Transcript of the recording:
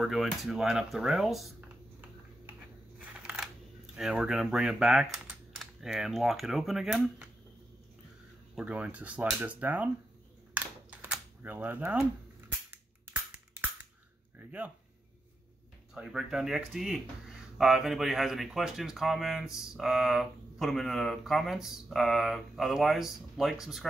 We're going to line up the rails, and we're going to bring it back and lock it open again. We're going to slide this down. We're going to let it down. There you go. That's how you break down the XDE. If anybody has any questions, comments, put them in the comments. Otherwise, like, subscribe.